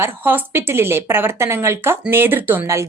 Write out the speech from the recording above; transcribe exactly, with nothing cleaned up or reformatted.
ഹോസ്പിറ്റലിലെ പ്രവർത്തനങ്ങൾക്ക് നേതൃത്വം നൽകി.